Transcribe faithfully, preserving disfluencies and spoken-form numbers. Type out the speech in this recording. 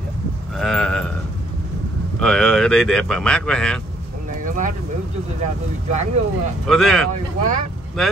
À. Trời ơi, ở đây đẹp và mát quá hả? Hôm nay nó mát, biểu chúng tôi ra tôi choáng luôn à. Ủa thế à? Ôi quá.